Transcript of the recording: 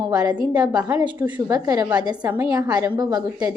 ಸೋಮವಾರದಿಂದ ಬಹಳಷ್ಟು ಶುಭಕರವಾದ ಸಮಯ ಆರಂಭವಾಗುತ್ತದೆ.